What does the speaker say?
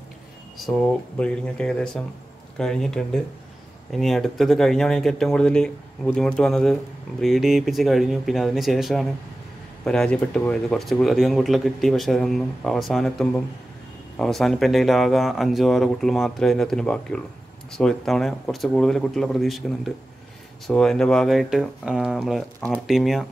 So ബ്രീഡിങ്ങൊക്കെ ഏകദേശം കഴിഞ്ഞിട്ടുണ്ട്. ഇനി അടുത്തത് കഴിഞ്ഞാണ് എനിക്ക് ഏറ്റവും കൂടുതൽ ബുദ്ധിമുട്ട് വന്നത് ബ്രീഡ് ചെയ്യിപ്പിച്ച് കഴിഞ്ഞു, പിന്നെ അതിന് ശേഷമാണ് പരാജയപ്പെട്ടു പോയത്. കുറച്ച് അധികം കുട്ടികളെ കിട്ടി, പക്ഷേ അതൊന്നും അവസാനം ഇപ്പം എന്റെ കയ്യിൽ ആകെ 5 ഓ 6 കുട്ടികൾ മാത്രമേ അതിന്റെ അകത്തിന് ബാക്കിയുള്ളൂ. സോ ഇത്തവണ കുറച്ച് കൂടുതൽ കുട്ടികളെ പ്രതീക്ഷിക്കുന്നുണ്ട്. സോ അതിന്റെ ഭാഗമായിട്ട് നമ്മൾ ആർട്ടീമിയ.